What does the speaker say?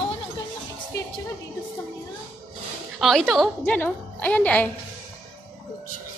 Walang ganyang extension dito sa niya. Oh, ito oh. Diyan oh. Ayan di ay.